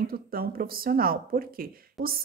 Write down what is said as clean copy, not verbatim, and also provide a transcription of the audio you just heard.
Tão profissional. Por quê? O